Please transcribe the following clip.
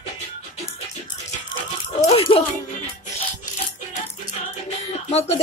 माँ को।